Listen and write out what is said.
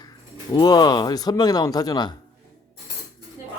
우와, 아주 선명히 나온 타준아.